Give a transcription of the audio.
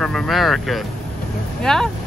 From America. Yeah?